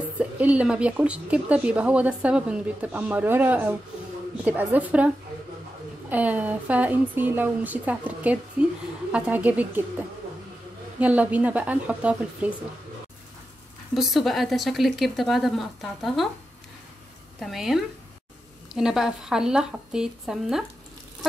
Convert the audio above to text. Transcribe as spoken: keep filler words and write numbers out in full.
اللي ما بياكلش الكبده بيبقى هو ده السبب ان بتبقى مرارة أو بتبقى زفره. آه فانتي لو مشيتي على التركات دي هتعجبك جدا. يلا بينا بقى نحطها في الفريزر. بصوا بقى ده شكل الكبده بعد ما قطعتها. تمام. هنا بقى في حله حطيت سمنه.